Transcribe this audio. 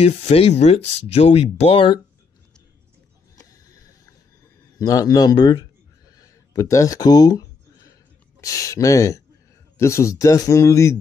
Favorites, Joey Bart. Not numbered, but that's cool. Man, this was definitely,